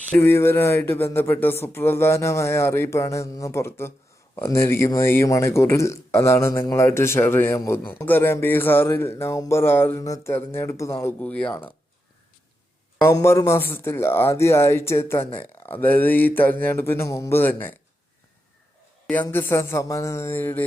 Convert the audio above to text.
ഒരു വിവരമായിട്ട് ബന്ധപ്പെട്ട സുപ്രധാനമായ അറിയിപ്പാണ് ഇന്ന് പുറത്ത് വന്നിരിക്കുന്നത് ഈ മണിക്കൂറിൽ. അതാണ് നിങ്ങളായിട്ട് ഷെയർ ചെയ്യാൻ പോകുന്നത്. നമുക്കറിയാം, ബീഹാറിൽ നവംബർ 6-ന് തെരഞ്ഞെടുപ്പ് നടക്കുകയാണ്. നവംബർ മാസത്തിൽ ആദ്യ ആഴ്ചയിൽ തന്നെ, അതായത് ഈ തെരഞ്ഞെടുപ്പിന് മുമ്പ് തന്നെ, PM Kisan Samman നിധിയുടെ.